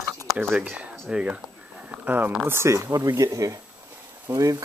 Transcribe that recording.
You're big. There you go. Let's see, what do we get here? We've